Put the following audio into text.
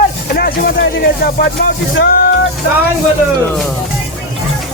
Na·simang da·o Padmavati Changlo.